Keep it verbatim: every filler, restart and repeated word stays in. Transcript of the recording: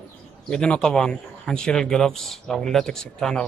بايدينا طبعا هنشيل ال gloves أو اللاتكس بتاعنا.